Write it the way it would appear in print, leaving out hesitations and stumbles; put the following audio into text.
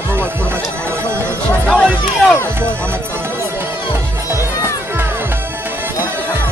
მოვალ ფორმაში.